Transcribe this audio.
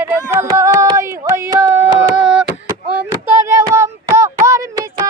গলই হইও, অন্তরে অন্তর মিশাই।